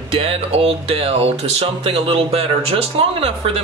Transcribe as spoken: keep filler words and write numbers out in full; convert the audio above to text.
Dead old Dell to something a little better, just long enough for them.